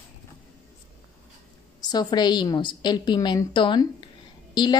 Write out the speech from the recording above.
Sofreímos el pimentón y la